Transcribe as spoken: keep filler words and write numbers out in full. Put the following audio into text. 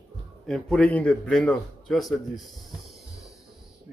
And put it in the blender, just like this.